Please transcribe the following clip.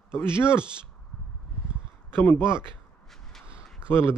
It was yours. Coming back. Clearly.